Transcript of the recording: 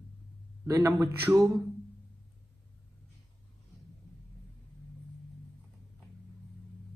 Day number 2.